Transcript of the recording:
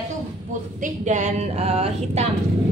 Itu putih dan hitam.